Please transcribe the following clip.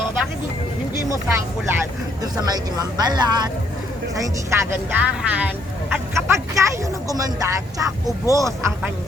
Bakit hindi mo sangkulan doon sa may timang balat, sa hindi kagandahan, at kapag kayo na gumanda, tsak, ubos ang paninda.